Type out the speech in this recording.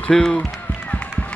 2.